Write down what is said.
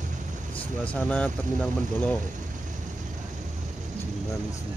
Suasana Terminal Mendolo. Cuman.